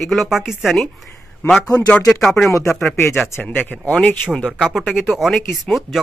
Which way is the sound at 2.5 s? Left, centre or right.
Left.